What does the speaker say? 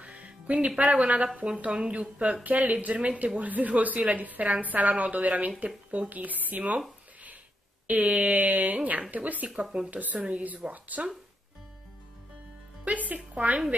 Quindi paragonato appunto a un dupe che è leggermente polveroso, io la differenza la noto veramente pochissimo. E niente, questi qua appunto sono gli swatch. Questi qua invece